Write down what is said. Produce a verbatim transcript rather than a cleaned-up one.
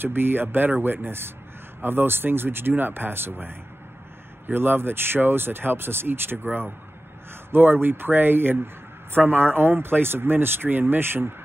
To be a better witness of those things which do not pass away. Your love that shows, that helps us each to grow. Lord, we pray in from our own place of ministry and mission.